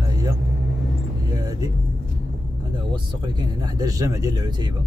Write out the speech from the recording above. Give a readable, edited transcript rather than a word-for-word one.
هي هادي، هذا هو السوق اللي كاين هنا حدا الجامع ديال العتيبه.